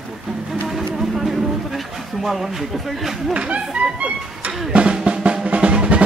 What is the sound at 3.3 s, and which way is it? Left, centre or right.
Speech, right.